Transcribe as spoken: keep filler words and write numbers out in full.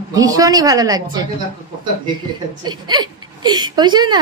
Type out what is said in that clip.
ভীষণই ভালো লাগছে। ওই না।